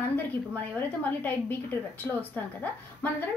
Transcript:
అందరికి ఇప్పుడు మనం ఎవరైతే మళ్ళీ టైప్ బికి టచ్లో వస్తాం కదా, మనందరం.